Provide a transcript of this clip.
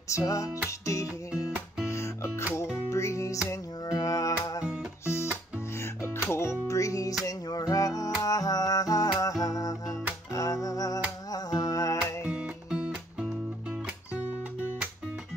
Touch, dear, a cold breeze in your eyes, a cold breeze in your eyes.